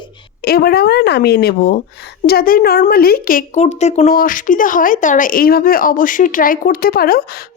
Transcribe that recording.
এবার আমরা নামিয়ে নেব। যাদের নর্মালি কেক করতে কোনো অসুবিধা হয় তারা এইভাবে অবশ্যই ট্রাই করতে পারো।